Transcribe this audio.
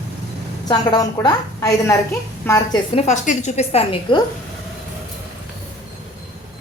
చంక డౌన్ కూడా 5.5కి మార్క్ చేసుకుని ఫస్ట్ ఇది చూపిస్తాను మీకు.